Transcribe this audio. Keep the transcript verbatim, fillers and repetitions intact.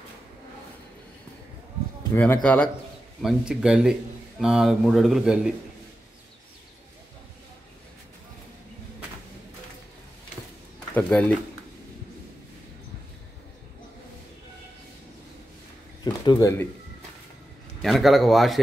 వెనకాల మంచి గల్లీ, నాలుగు మూడు అడుగులు గల్లీ, గల్లీ చుట్టూ గల్లీ, వెనకాల వాష్.